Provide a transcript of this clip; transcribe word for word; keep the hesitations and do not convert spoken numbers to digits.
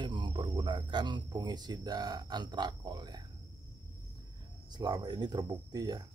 Mempergunakan fungisida Antracol ya. Selama ini terbukti ya.